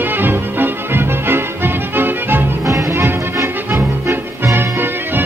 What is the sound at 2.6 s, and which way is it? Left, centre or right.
Music, right.